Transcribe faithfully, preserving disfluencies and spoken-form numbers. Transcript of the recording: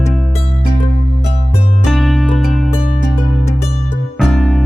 (no speech)